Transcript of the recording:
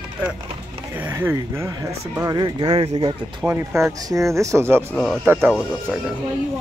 Yeah, here you go. That's about it, guys. They got the 20 packs here. This was up. Oh, I thought that was upside down.